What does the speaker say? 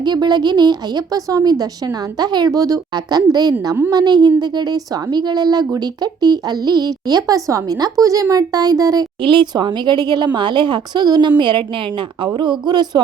ಬೆಳಗ್ಗೆನೆ ಅಯ್ಯಪ್ಪ ಸ್ವಾಮಿ ದರ್ಶನ ಅಂತ ಹೇಳ್ಬೋದು. ಯಾಕಂದ್ರೆ ನಮ್ಮನೆ ಹಿಂದ್ಗಡೆ ಸ್ವಾಮಿಗಳೆಲ್ಲ ಗುಡಿ ಕಟ್ಟಿ ಅಲ್ಲಿ ಅಯ್ಯಪ್ಪ ಸ್ವಾಮಿನ ಪೂಜೆ ಮಾಡ್ತಾ ಇದ್ದಾರೆ. ಇಲ್ಲಿ ಸ್ವಾಮಿಗಳಿಗೆಲ್ಲ ಮಾಲೆ ಹಾಕ್ಸೋದು ನಮ್ಮ ಎರಡನೇ ಅಣ್ಣ, ಅವರು ಗುರುಸ್ವಾಮಿ.